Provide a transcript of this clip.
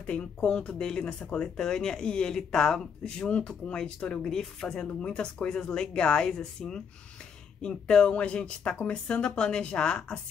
Tem um conto dele nessa coletânea e ele tá junto com a editora O Grifo fazendo muitas coisas legais, assim. Então a gente está começando a planejar a